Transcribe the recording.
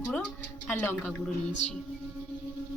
গুঁড়ো আর লঙ্কা গুঁড়ো নিয়েছি।